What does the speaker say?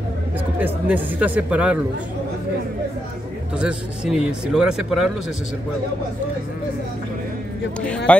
Necesitas separarlos. Entonces, si logras separarlos, ese es el juego.